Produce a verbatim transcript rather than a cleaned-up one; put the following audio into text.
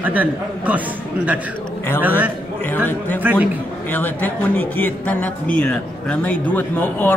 Adën kos ndaç. Edhe edhe te unë, edhe te unë i ke të natë mira, prandaj duhet me.